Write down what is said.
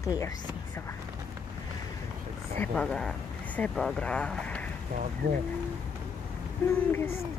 KFC, ça va. C'est pas grave. C'est pas grave. Pas bon. Longest.